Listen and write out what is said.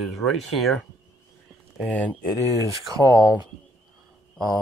Is right here, and it is called.